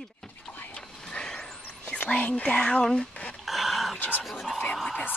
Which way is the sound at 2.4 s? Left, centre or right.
Left.